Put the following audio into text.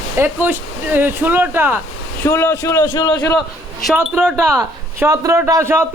21, 16টা, 16, 16, 16, 16, 17টা, 17টা, 17।